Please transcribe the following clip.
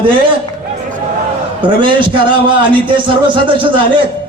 प्रवेश करावा आणि ते सर्व सदस्य झालेत.